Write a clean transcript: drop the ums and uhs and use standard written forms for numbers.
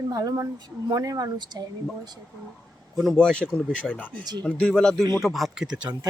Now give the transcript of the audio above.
ভালো মানুষ, মনের মানুষ চাই আমি, বয়সের কোনো কোনো বয়সে কোনো বিষয় না। জি। মানে দুই বেলা দুই মুঠো ভাত খেতে চান, তাই?